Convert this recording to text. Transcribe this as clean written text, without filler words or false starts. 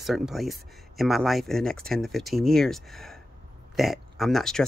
Certain place in my life in the next 10 to 15 years that I'm not stressed.